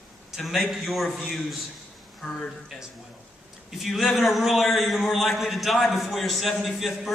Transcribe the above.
To make your views heard as well. If you live in a rural area, you're more likely to die before your 75th birthday.